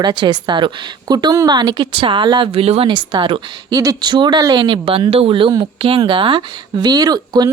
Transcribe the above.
చేస్తారు. కుటుంబానికి చాలా విలువనిస్తారు. ఇది చూడలేని బంధువులు ముఖ్యంగా వీరు.